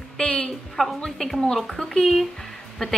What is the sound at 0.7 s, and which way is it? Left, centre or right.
A woman's voice, centre.